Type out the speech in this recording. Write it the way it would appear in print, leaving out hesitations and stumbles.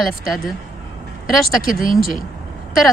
Ale wtedy. Reszta kiedy indziej. Teraz.